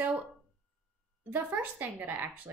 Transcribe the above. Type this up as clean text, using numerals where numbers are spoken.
So the first thing that I actually